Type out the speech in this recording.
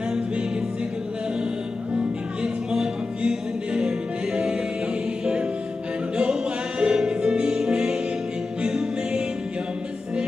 We get sick of love, it gets more confusing every day. I know I misbehaved and you made your mistake.